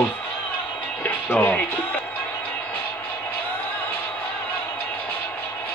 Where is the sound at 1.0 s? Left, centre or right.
Left.